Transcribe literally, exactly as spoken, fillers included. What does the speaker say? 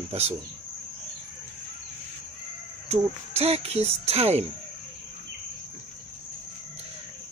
Person to take his time.